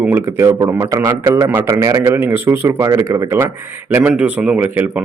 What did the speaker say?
உங்களுக்கு தேவைப்படும். மற்ற நாட்களில், மற்ற நேரங்களில் நீங்கள் சுறுசுறுப்பாக இருக்கிறதுக்கெல்லாம் லெமன் ஜூஸ் வந்து உங்களுக்கு ஹெல்ப் பண்ணும்.